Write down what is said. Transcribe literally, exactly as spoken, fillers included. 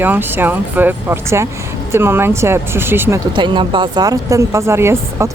Się w porcie. W tym momencie przyszliśmy tutaj na bazar. Ten bazar jest od